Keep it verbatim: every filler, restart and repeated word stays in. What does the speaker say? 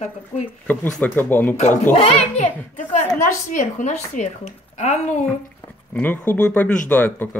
Так, какой... Капуста кабан упал толстый. Нет, такой наш сверху, наш сверху. А ну. Ну, худой побеждает пока.